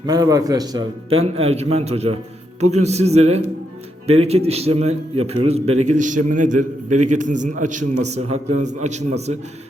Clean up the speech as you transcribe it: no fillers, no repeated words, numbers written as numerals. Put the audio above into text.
Merhaba arkadaşlar, ben Ercüment Hoca. Bugün sizlere bereket işlemi yapıyoruz. Bereket işlemi nedir? Bereketinizin açılması, haklarınızın açılması.